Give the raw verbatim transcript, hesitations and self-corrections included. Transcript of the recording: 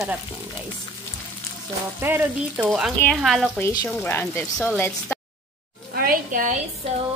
Sarap yan, guys. So, pero dito, ang ihahalo ko is yung ground beef. So, let's start. Alright, guys. So,